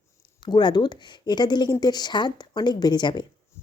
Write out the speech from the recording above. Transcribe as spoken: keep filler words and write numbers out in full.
গুঁড়া দুধ। এটা দিলে কিন্তু এর স্বাদ অনেক বেড়ে যাবে।